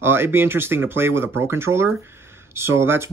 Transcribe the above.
It'd be interesting to play with a Pro Controller. So that's